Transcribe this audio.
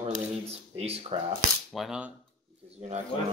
Really need spacecraft. Why not? Because you're not going.